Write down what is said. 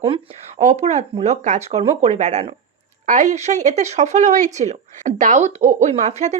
অপরাধমূলক কাজকর্ম করে বেড়ানো। আইএসআই এতে সফল হয়েছিল। দাউদ ও ওই মাফিয়াদের।